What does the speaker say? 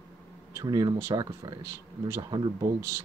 to an animal sacrifice. And there's 100 bulls